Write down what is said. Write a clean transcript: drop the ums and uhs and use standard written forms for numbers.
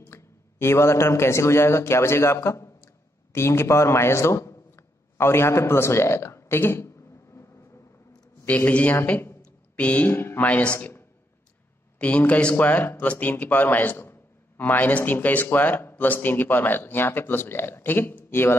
ये वाला term cancel हो जाएगा, क्या बचेगा आपका 3 की पावर -2 और यहाँ पे प्लस हो जाएगा, ठीक है। देख लीजिए यहाँ पे p minus Q, 3 का स्क्वायर प्लस 3 की पावर -2 माइनस 3 का स्क्वायर प्लस 3 की पावर -2, यहाँ पे प्लस हो जाएगा, ठीक है, ये वाला।